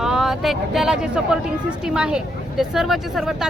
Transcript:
त्याला जे supporting system आहे ते सर्वचे सर्व.